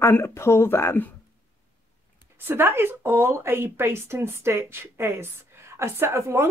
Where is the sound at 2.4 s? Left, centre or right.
Right.